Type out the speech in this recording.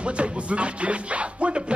Tables and when the